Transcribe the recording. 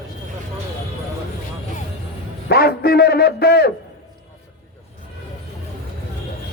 5 দিনের মধ্যে।